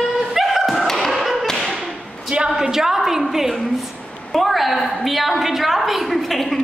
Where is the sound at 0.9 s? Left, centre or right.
Centre.